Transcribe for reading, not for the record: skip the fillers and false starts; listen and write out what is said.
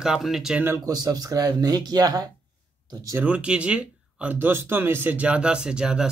आपने चैनल को सब्सक्राइब नहीं किया है तो जरूर कीजिए और दोस्तों में से ज़्यादा से ज़्यादा।